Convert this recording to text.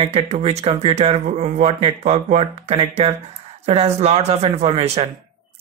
Connected to which computer, what network, what connector. So it has lots of information.